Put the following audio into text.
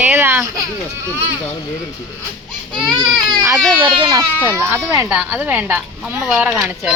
ഏതാ? അത് വെറുതെ നഷ്ടമല്ല. അത് വേണ്ട, അത് വേണ്ട. നമ്മ വേറെ കാണിച്ചു തരാം.